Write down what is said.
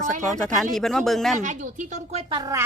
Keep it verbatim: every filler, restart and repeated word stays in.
ของสถานที่เพิ่นมาเบิ่งนำ นะคะอยู่ที่ต้นกล้วยปลาร้า